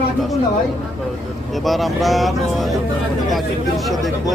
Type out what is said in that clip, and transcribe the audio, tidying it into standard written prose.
এবার আমরা পাখির দৃশ্য দেখব।